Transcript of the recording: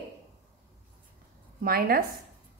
Minus.